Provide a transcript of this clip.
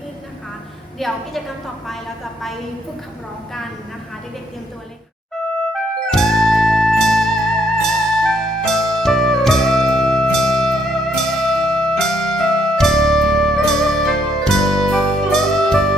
ขึ้นนะคะ เดี๋ยวกิจกรรมต่อไปเราจะไปฝึกขับร้องกันนะคะ เด็กๆเตรียมตัวเลยค่ะ